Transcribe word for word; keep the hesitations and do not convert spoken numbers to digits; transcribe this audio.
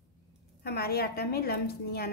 हमारे आटा में लम्स नहीं आना।